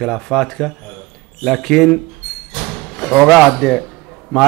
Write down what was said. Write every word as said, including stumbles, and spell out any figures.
Khilaafaadka, laakiin xoogaa dee.